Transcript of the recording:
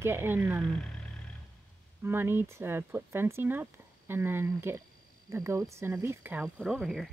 Getting money to put fencing up and then get the goats and a beef cow put over here.